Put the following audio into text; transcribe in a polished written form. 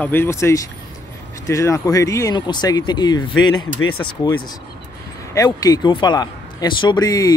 Talvez vocês estejam na correria e não conseguem ver, né? Ver essas coisas. É o que que eu vou falar? É sobre